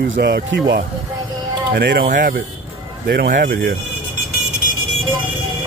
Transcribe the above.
Use quinoa, and they don't have it. They don't have it here.